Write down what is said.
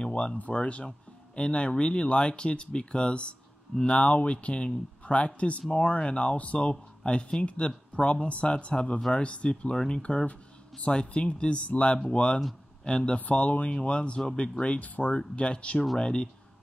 One version, and I really like it because now we can practice more, and also I think the problem sets have a very steep learning curve, so I think this lab 1 and the following ones will be great for get you ready.